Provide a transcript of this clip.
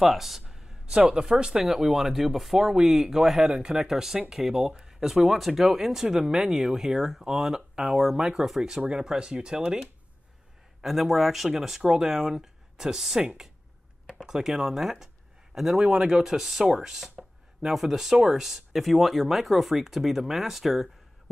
Fuss. So the first thing that we want to do before we go ahead and connect our sync cable is we want to go into the menu here on our MicroFreak. So we're going to press Utility, and then we're actually going to scroll down to Sync. Click in on that, and then we want to go to Source. Now for the source, if you want your MicroFreak to be the master,